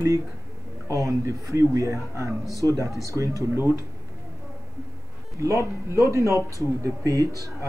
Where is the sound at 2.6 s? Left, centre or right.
Left.